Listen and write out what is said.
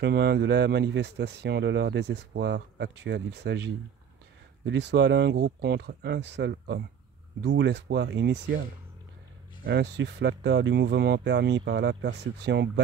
Chemin de la manifestation de leur désespoir actuel, il s'agit de l'histoire d'un groupe contre un seul homme, d'où l'espoir initial, insufflateur du mouvement permis par la perception.